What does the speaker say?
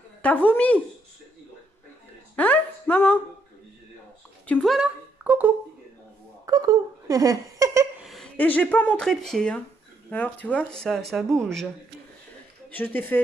T'as vomi? Hein, maman? Tu me vois là? Coucou. Coucou. Et j'ai pas mon trépied, hein. Alors, tu vois, ça bouge. Je t'ai fait.